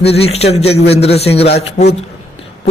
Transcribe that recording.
निरीक्षक जगवेंद्र सिंह राजपूत।